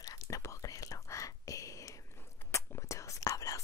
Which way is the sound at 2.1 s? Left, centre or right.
Left.